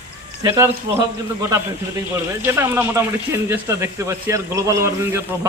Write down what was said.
সেটার প্রভাব কিন্তু গোটা পৃথিবীতেই পড়বে, যেটা আমরা মোটামুটি চেঞ্জেসটা দেখতে পাচ্ছি। আর গ্লোবাল ওয়ার্মিংয়ের প্রভাব।